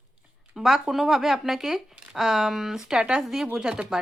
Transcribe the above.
বা কোনোভাবে আপনাকে স্ট্যাটাস দিয়ে বোঝাতে পারে।